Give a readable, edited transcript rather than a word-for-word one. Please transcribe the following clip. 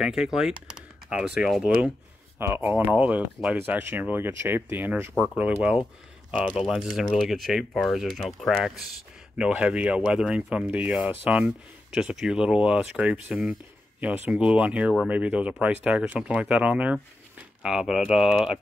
PancakeLite, obviously all blue. All in all, the light is actually in really good shape. The inners work really well. The lens is in really good shape, as far as there's no cracks, no heavy weathering from the sun. Just a few little scrapes and, you know, some glue on here where maybe there was a price tag or something like that on there. But I